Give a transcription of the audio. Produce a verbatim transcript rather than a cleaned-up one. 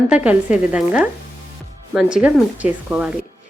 అంతా కలిసే విధంగా మంచిగా మిక్స్ చేసుకోవాలి.